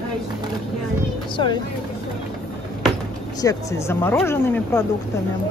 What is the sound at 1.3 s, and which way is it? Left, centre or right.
Speech, centre.